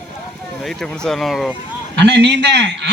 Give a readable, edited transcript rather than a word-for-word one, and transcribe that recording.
Light முடிச்சாலும். அண்ணா நீ தான்.